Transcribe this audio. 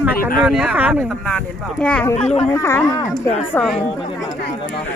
มากับลุงนะคะนี่ ตำนานเห็นเปล่า เนี่ยเห็นลุงไหมคะแดดส่อง ไม่ได้มานานแล้วเนาะ